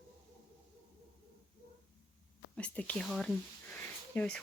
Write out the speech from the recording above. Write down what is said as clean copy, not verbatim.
Ось такі гарні. Я ось.